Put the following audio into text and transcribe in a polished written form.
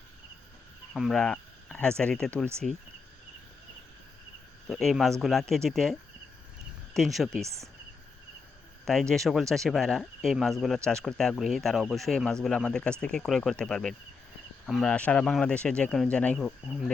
আমরা হ্যাচারিতে তুলছি। তো এই মাছগুলা কেজিতে 300 পিস। তাই যে সকল চাষি ভাইরা এই মাছগুলো চাষ করতে আগ্রহী, তারা অবশ্যই এই মাছগুলো আমাদের কাছ থেকে ক্রয় করতে পারবেন। আমরা সারা বাংলাদেশে যে কোনো জেলায় হোম।